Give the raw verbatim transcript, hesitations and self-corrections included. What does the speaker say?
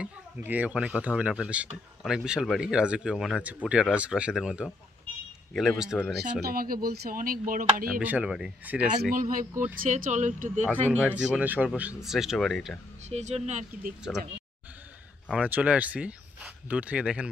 গিয়ে ওখানে কথা হবে না আপনাদের সাথে। অনেক বিশাল বাড়ি, রাজকীয়, মনে হচ্ছে পটিয়ার রাজপ্রাসাদের মতো, গেলে বুঝতে পারবেন। অ্যাকচুয়ালি আমাকে বলছে অনেক বড় বাড়ি, বিশাল বাড়ি, সিরিয়াসলি। আজমল ভাই করছে, চলো একটু দেখাই। আজমল ভাইয়ের জীবনের সর্বশ্রেষ্ঠ বাড়ি এটা, সেই জন্য আর কি দেখতে যাব। আমরা চলে আসছি, দূর থেকে দেখেন।